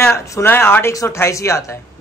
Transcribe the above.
सुना है 8 128 ही आता है।